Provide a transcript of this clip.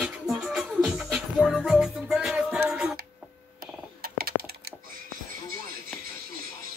Wanna roll some grass, gon' do.